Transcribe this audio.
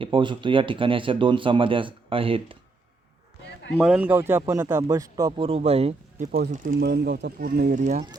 हे पाहू शकतो, या ठिकाणी अशा दोन समाध्या आहेत. मळणगावच्या आपण आता बस स्टॉपवर उभा आहे. हे पाहू शकतो मळणगावचा पूर्ण एरिया.